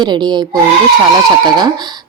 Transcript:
Ready అయిపోయింది చాలా చక్కగా.